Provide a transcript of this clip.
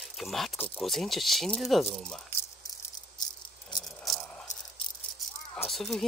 今日マツコ午前中死んでたぞ、お前。遊ぶ気。